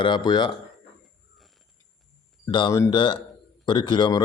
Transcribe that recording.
വരാപ്പുഴ ഡാമിന്റെ 1 കിലോമീറ്റർ.